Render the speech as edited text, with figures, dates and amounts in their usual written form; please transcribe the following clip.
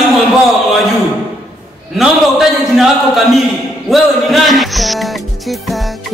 Ambao hawajui, naomba utaje jina lako kamili. Wewe ni nani? Sitaki.